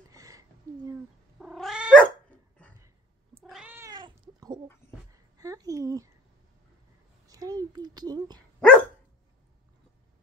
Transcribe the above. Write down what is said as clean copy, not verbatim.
Yeah. Oh, hi. Hi, Beaking.